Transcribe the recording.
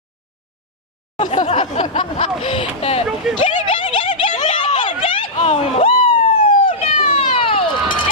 Get him, get him, get him, get him, Jack, get him, Jack! Oh, woo! No!